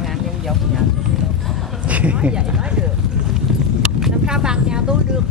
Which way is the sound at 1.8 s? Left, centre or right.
Right.